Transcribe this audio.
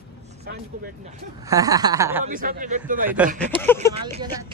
सांझ को बैठना। अभी साथ में बैठता था इधर।